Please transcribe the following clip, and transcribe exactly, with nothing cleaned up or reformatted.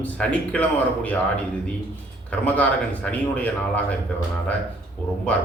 சனிக்கிழமை வரக்கூடிய ஆடி இறுதி கர்மகாரகன் சனியினுடைய நாளாக இருக்கிறதுனால ரொம்ப.